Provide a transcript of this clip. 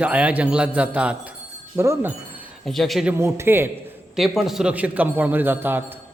आया जंगलात जातात, बरोबर ना? यांच्यापेक्षा जे मोठे आहेत ते पण सुरक्षित कंपाऊंडमध्ये जातात.